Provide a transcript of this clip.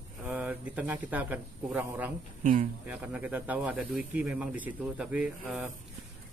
Di tengah kita akan kurang orang, ya karena kita tahu ada Dwiki memang di situ, tapi.